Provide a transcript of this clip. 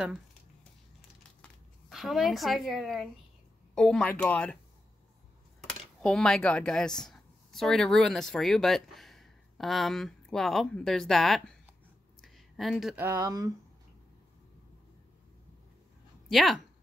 How many cards are there in here? Oh my god. Oh my god, guys. Sorry to ruin this for you, but, well, there's that. And, yeah.